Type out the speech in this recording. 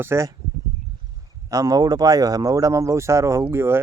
છે. આ મવડો પાયો છે, મવડામાં બહુ સારો ઉગ્યો છે.